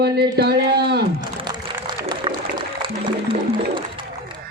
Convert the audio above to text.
टाळ्या.